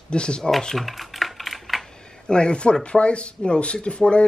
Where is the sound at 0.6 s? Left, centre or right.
Centre.